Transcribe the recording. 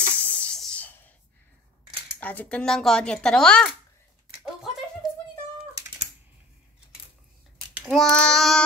아직 끝난 거 아니야. 따라와! 화장실 공분이다. 와.